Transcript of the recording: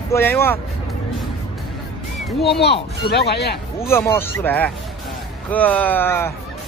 多少钱一个？五个毛400块钱。五个毛400，和。